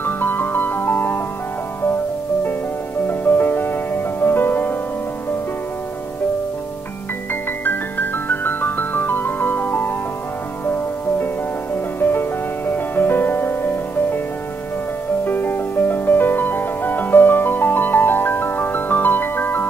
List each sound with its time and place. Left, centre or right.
0.0 s music: left
3.1 s music: left
7.6 s music: left
11.7 s music: left
15.2 s music: left